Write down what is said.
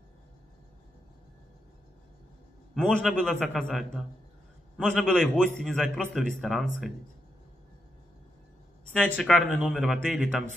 Можно было заказать, да. Можно было и в гости не звать, просто в ресторан сходить. Снять шикарный номер в отеле, там.